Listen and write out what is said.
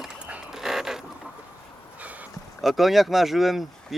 O koniach marzyłem.